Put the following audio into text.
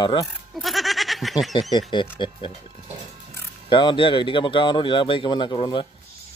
Ara. Kaon dia kay di ka magkaon ron, ilabay ka man na karon ba?